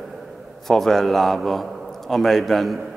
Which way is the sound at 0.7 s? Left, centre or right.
Centre.